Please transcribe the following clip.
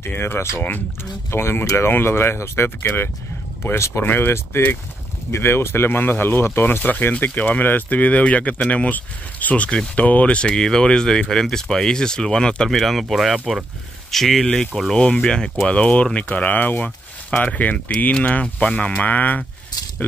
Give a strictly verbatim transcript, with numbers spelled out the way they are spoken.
Tiene razón. Entonces le damos las gracias a usted que pues por medio de este video usted le manda saludos a toda nuestra gente que va a mirar este video, ya que tenemos suscriptores, seguidores de diferentes países. Lo van a estar mirando por allá por Chile, Colombia, Ecuador, Nicaragua, Argentina, Panamá,